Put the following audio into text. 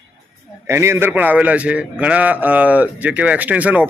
એની અંદર પણ આવેલા છે. ઘણા જે કહેવાય એક્સટેન્શન.